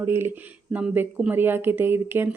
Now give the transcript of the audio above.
ನೋಡಿ ಇಲ್ಲಿ ನಮ್ಮ ಬೆಕ್ಕು ಮರಿ ಹಾಕೈತೆ ಇದಕ್ಕೆ ಅಂತ.